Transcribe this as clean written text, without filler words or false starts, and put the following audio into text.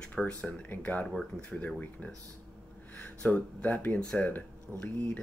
Person and God working through their weakness. So that being said, lead.